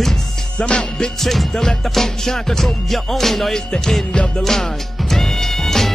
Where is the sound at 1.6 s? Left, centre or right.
Centre.